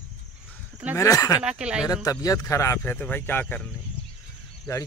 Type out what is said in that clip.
उतना दूर से चला के लाई हूँ। मेरा तबीयत खराब है तो भाई क्या करने, गाड़ी।